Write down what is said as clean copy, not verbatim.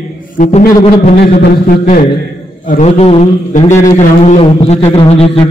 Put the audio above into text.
ఉప్పు మీద కూడా పన్నేసే పరిస్థితి వస్తే ఆ రోజు దండేరి గ్రామంలో ఉప్పు సత్యాగ్రహం చేసినట్టు.